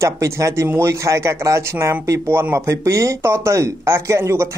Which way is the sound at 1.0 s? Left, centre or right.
Right.